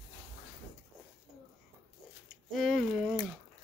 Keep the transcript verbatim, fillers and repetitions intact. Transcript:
Mm.